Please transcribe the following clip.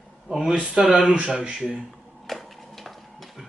O mój stara, ruszaj się.